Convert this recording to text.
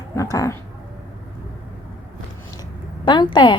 นะคะ ตั้งแต่